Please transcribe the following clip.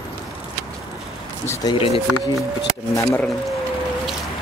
Dan zit hij hier in de buggy een beetje te memmeren.